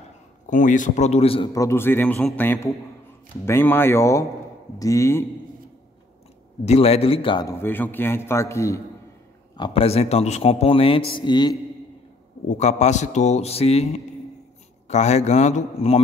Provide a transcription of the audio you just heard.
Com isso, produziremos um tempo bem maior de LED ligado. Vejam que a gente está aqui apresentando os componentes e o capacitor se carregando. No